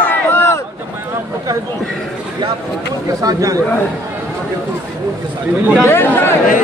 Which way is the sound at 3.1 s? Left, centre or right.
Right.